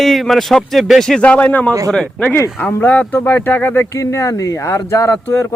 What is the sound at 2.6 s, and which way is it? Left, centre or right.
Speech, left.